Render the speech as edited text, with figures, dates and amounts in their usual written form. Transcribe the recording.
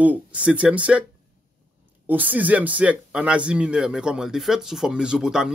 O setyèm syèk, o sizyèm syèk, ann Azi Minè, men kòman l te fèt, sou fòm Mezopotami.